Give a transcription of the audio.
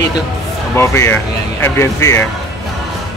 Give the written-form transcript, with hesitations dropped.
Itu. Om Bobi ya? Iya. FDNC ya?